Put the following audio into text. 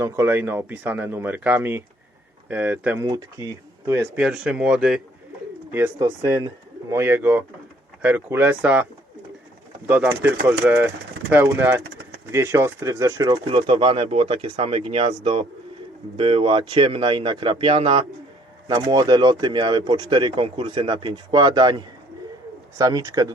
Kolejno opisane numerkami te młódki. Tu jest pierwszy młody, jest to syn mojego Herkulesa. Dodam tylko, że pełne dwie siostry w zeszłym roku lotowane, było takie same gniazdo, była ciemna i nakrapiana. Na młode loty miały po 4 konkursy na 5 wkładań. Samiczkę.